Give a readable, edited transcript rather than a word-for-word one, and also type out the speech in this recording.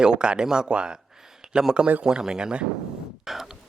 โอกาสได้มากกว่า แล้วมันก็ไม่ควรทำอย่างนั้นไหม?